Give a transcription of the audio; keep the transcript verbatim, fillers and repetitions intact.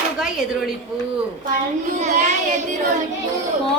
பன்முக எதிரொலிப்பு. பன்முக எதிரொலிப்பு.